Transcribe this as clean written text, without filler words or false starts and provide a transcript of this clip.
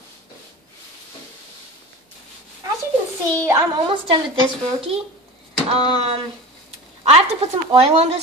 As you can see, I'm almost done with this roti. I have to put some oil on this.